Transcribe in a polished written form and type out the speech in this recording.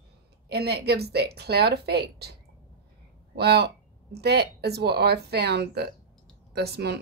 And that gives that cloud effect. Well, that is what I found that this